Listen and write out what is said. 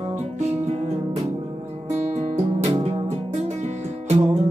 Broken parts.